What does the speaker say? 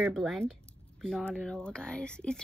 Blend? Not at all, guys. It's